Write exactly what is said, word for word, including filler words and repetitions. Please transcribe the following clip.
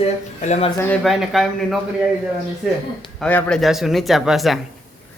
એટલે મારા સંજયભાઈને કાયમની નોકરી આવી જવાની છે. હવે આપણે જાશું નીચા પાછા.